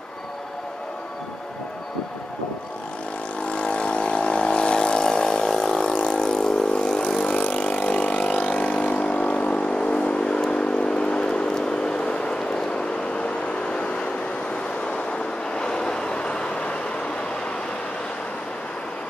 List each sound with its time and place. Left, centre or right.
3.4 s vehicle: left
15.5 s vehicle: centre